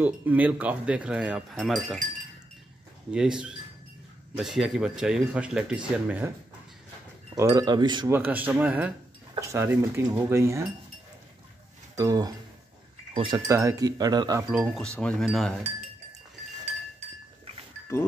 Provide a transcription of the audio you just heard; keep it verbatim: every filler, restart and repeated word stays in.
तो मेल काफ देख रहे हैं आप हैमर का, ये इस बछिया की बच्चा, ये भी फर्स्ट लैक्टेशन में है। और अभी सुबह का समय है, सारी मिल्किंग हो गई है, तो हो सकता है कि अडर आप लोगों को समझ में ना आए। तो।